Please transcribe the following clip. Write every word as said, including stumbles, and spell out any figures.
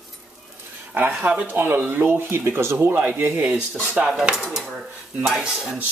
And I have it on a low heat because the whole idea here is to start that flavor nice and